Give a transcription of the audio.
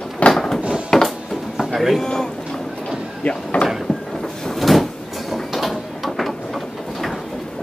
All right, ready? Yeah. Timer.